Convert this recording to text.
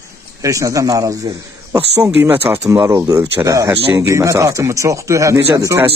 Heç nədən narazı deyilik. Bax, son qiymət artımları oldu ölkədə. Hər şeyin qiyməti artımı çoxdur. Necədir?